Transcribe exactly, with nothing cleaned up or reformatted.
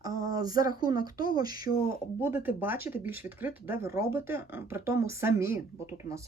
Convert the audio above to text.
За рахунок того, що будете бачити більш відкрито, де ви робите, при тому самі, бо тут у нас.